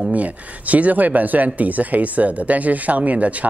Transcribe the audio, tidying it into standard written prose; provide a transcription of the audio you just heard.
面。其实绘本虽然底是黑色的，但是上面的插。